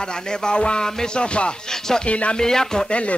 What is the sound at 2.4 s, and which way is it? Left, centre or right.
Music, centre.